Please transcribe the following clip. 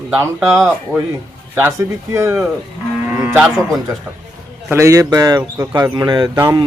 দামটা ওই চাষি বিক্রি 450 টাকা। তাহলে এই যে মানে দাম।